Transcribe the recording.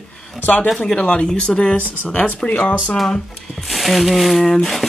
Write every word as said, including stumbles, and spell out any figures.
So I'll definitely get a lot of use of this. So that's pretty awesome. And then